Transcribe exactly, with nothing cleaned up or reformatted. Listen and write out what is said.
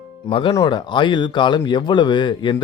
மகனோட ஆயுள் காலம் எவ்வளவு என்று.